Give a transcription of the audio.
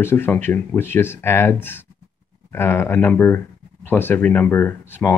Function, which just adds a number plus every number smaller.